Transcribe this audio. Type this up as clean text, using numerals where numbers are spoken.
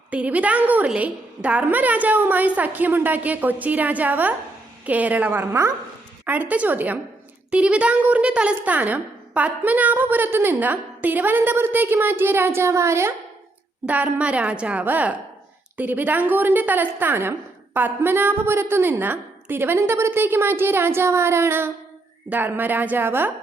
തിരുവിതാംകൂറിലെ ധർമ്മരാജാവുമായി സഖ്യമുണ്ടാക്കിയ കൊച്ചി രാജാവ് കേരളവർമ്മ. അടുത്ത ചോദ്യം, തിരുവിതാംകൂറിന്റെ തലസ്ഥാനം പത്മനാഭപുരത്ത് നിന്ന് തിരുവനന്തപുരത്തേക്ക് മാറ്റിയ രാജാവ് ആര്? ധർമ്മരാജാവ്. തിരുവിതാംകൂറിന്റെ തലസ്ഥാനം പത്മനാഭപുരത്തു നിന്ന് തിരുവനന്തപുരത്തേക്ക് മാറ്റിയ രാജാവ് ആരാണ്? ധർമ്മരാജാവ്.